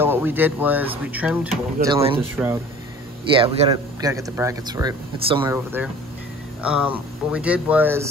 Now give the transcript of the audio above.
What we did was we trimmed Dylan. The shroud. Yeah, we gotta get the brackets for it. It's somewhere over there. What we did was